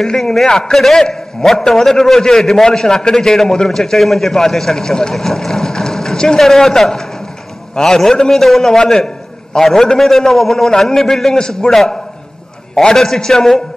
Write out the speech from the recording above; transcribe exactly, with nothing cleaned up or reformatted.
Building ని అక్కడే మొట్టమొదటి రోజే డిమాలిషన్ అక్కడే చేయడం మొదలు చే- చేయమని చెప్పి ఆదేశాలు ఇచ్చాము అధ్యక్ష. ఇచ్చిన తర్వాత ఆ రోడ్డు మీద ఉన్న వాళ్ళే ఆ రోడ్డు మీద ఉన్న ఉన్న ఉన్న అన్ని బిల్డింగ్స్ కూడా ఆర్డర్స్ ఇచ్చాము.